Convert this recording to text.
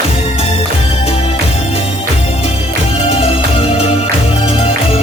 (no speech)